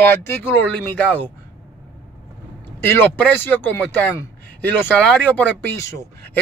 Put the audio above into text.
Artículos limitados. Y los precios como están. Y los salarios por el piso.